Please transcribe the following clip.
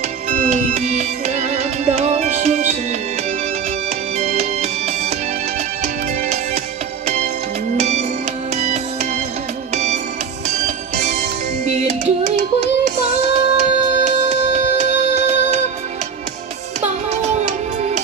Người Việt Nam đón xuân say đời tương lai. Biển trời quê ta bao.